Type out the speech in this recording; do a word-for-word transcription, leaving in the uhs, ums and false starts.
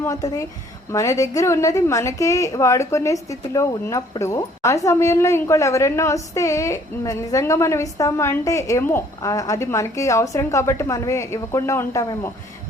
ఏమవుతుంది? మన దగ్గర ఉన్నది మనకే వాడుకునే స్థితిలో ఉన్నప్పుడు ఆ సమయంలో ఇంకోళ్ళు ఎవరైనా వస్తే నిజంగా మనం ఇస్తామా అంటే ఏమో, అది మనకి అవసరం కాబట్టి మనమే ఇవ్వకుండా ఉంటామేమో.